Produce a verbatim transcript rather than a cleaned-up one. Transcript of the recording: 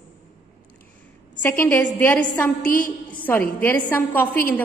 Second is there is some tea, sorry, there is some coffee in the